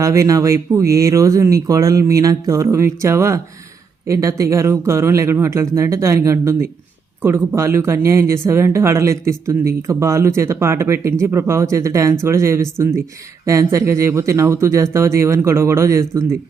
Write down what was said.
రావే నా వైపు, ఏ రోజు నీ కోడలు మీనాకు గౌరవం ఇచ్చావా? ఏంటి అత్తయ్య గారు గౌరవం లేకుండా మాట్లాడుతున్నారంటే దానికి అంటుంది, కొడుకు బాలుకి అన్యాయం చేసావే అంటే హడలెత్తిస్తుంది. ఇక బాలు చేత పాట పెట్టించి ప్రభావ చేత డ్యాన్స్ కూడా చేపిస్తుంది. డ్యాన్స్ సరిగా చేయకపోతే నవ్వుతూ చేస్తావా చేయవని గొడవ గొడవ చేస్తుంది.